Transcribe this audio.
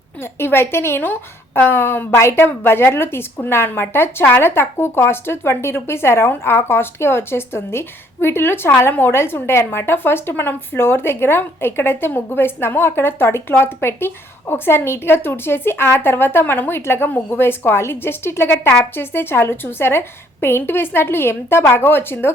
ఇవైతే నేను బయట బజార్లో తీసుకున్నా అనమాట. చాలా తక్కువ cost, 20 rupees around ఆ కాస్ట్కే వచ్చేస్తుంది. వీటిలో చాలా మోడల్స్ ఉంటాయి అనమాట. ఫస్ట్ మనం ఫ్లోర్ దగ్గర ఎక్కడైతే ముగ్గు వేస్తున్నామో అక్కడ తడి క్లాత్ పెట్టి ఒకసారి నీట్గా తుడిచేసి ఆ తర్వాత మనము ఇట్లాగా ముగ్గు వేసుకోవాలి. జస్ట్ ఇట్లాగా ట్యాప్ చేస్తే చాలు. చూసారా, పెయింట్ వేసినట్లు ఎంత బాగా వచ్చిందో.